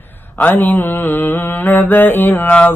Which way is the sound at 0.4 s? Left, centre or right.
Left.